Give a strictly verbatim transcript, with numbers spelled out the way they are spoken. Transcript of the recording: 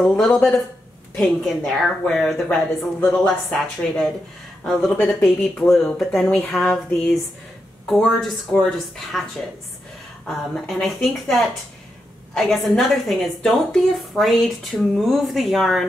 A little bit of pink in there where the red is a little less saturated, a little bit of baby blue, but then we have these gorgeous, gorgeous patches. Um, and I think that, I guess another thing is, don't be afraid to move the yarn.